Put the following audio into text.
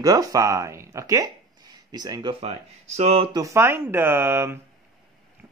Phi. Okay, this angle phi. So to find the